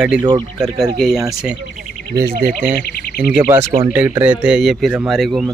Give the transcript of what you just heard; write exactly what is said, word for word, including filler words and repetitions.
गाड़ी लोड कर करके यहाँ से भेज देते हैं। इनके पास कांटेक्ट रहते हैं, ये फिर हमारे को।